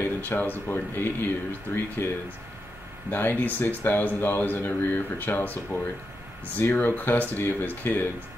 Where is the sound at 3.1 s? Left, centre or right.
Left.